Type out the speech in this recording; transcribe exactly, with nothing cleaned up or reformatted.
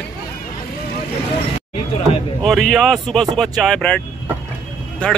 और यहाँ सुबह सुबह चाय ब्रेड। धड़।